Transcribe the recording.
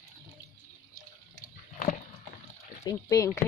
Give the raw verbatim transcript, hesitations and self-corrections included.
เป้งๆ